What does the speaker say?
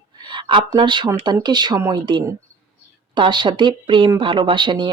আপনার সন্তানকে সময় দিন, তার সাথে প্রেম ভালোবাসা নিয়ে।